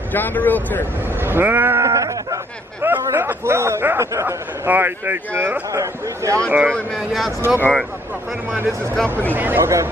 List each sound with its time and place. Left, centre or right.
0.1 s speech: left
1.2 s speech: right
1.9 s a sound: right
2.8 s speech: right
4.6 s speech: right
5.7 s speech: right
7.0 s speech: centre
7.4 s speech: right